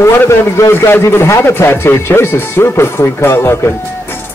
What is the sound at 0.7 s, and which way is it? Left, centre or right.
A man's voice, left.